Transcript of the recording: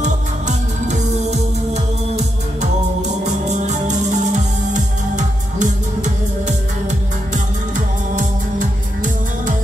Anh thương.